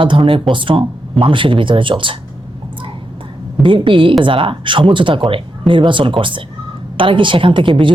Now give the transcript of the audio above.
ধরনের প্রশ্ন মানুষের ভিতরে চলছে। বিএনপি যারা সমঝোতা করে নির্বাচন করছে, তারা কি সেখান থেকে বিজয়ী?